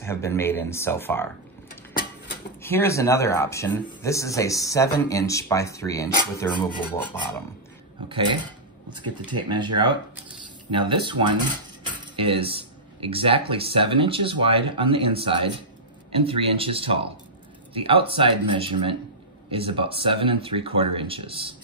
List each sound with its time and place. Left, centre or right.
0.0 s speech: centre
2.6 s speech: centre
8.1 s speech: centre